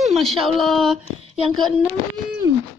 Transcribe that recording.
Masya Allah. Yang keenam.